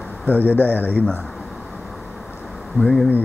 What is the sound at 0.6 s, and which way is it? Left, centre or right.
Speech, right.